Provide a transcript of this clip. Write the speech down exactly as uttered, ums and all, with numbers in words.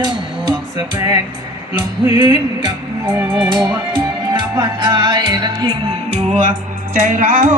ดอกสะแบงลงพื้นกับหัวนับวันอายนั้นยิ่งกลัว ใจเรา